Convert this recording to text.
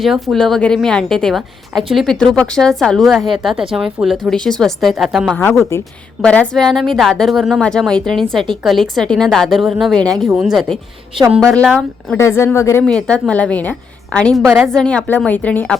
जेव्हा फुलं वगैरे मी आणते तेव्हा ॲक्च्युली पितृपक्ष चालू आहे आता, त्याच्यामुळे फुलं थोडीशी स्वस्त आहेत, आता महाग होतील. बऱ्याच वेळानं मी दादरवरनं माझ्या मैत्रिणींसाठी, कलिगसाठी ना दादरवरनं वेण्या घेऊन जाते. 100ला डझन वगैरे मिळतात मला वेण्या आणि बऱ्याच जणी आपल्या मैत्रिणी.